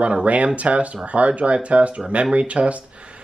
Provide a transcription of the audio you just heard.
Run a RAM test or a hard drive test or a memory test.